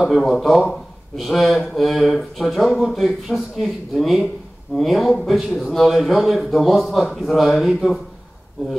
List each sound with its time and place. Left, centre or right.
0.0 s speech: centre